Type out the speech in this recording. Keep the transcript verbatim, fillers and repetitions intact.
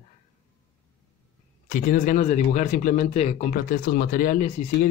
Si tienes ganas de dibujar, simplemente cómprate estos materiales y sigue.